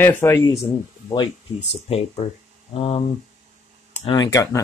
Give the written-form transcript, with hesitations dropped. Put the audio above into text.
If I use a white piece of paper, I ain't got nothing.